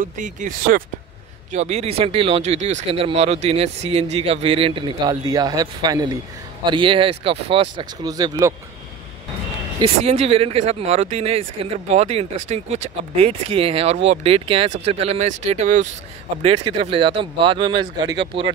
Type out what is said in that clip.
मारुति की स्विफ्ट जो अभी रिसेंटली लॉन्च हुई थी उसके अंदर मारुति ने CNG का वेरिएंट निकाल दिया है फाइनली, और ये है इसका first exclusive look. इस CNG variant के साथ मारुति ने इसके अंदर बहुत ही इंटरेस्टिंग कुछ अपडेट्स किए हैं, और वो अपडेट क्या हैं सबसे पहले मैं स्ट्रेट अवे उस अपडेट्स की तरफ ले जाता हूँ, बाद में मैं इस गाड़ी का पूरा